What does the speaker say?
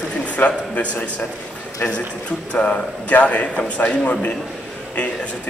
Toute une flotte de série 7. Elles étaient toutes garées, comme ça, immobiles. Et elles étaient